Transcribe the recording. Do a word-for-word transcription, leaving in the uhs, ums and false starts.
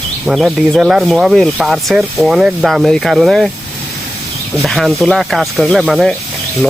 মানে ডিজেল আর মোবিল পার্সের অনেক দাম, এই কারণে ধান তোলা কাজ করলে মানে।